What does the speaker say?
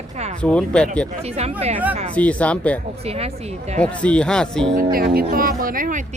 ค่ะ 087 438ค่ะ 438 6454จ้า 6454 สนใจก็ติดต่อเบอร์นายห้อย